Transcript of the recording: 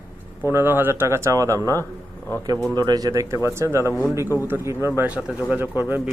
15,000 টাকা চাওয়া দাম না? ওকে বন্ধুরা, এই যে দেখতে পাচ্ছেন, যারা মুন্ডি কবুতর কিনবেন ভাইয়ের সাথে যোগাযোগ করবেন।